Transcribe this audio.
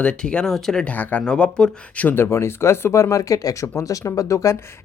আমাদের ঠিকানা হচ্ছে Dhaka Nawabpur Sundarban square super market 150 নম্বর দোকান।